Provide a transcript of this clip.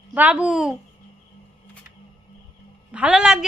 বাবু ভালো লাগছে।